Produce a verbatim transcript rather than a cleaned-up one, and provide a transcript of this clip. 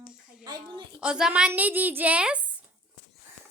Ay bunu O zaman ne diyeceğiz?